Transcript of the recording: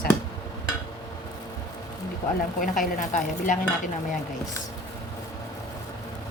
Hindi ko alam kung nakailan na tayo. Bilangin natin mamaya, guys.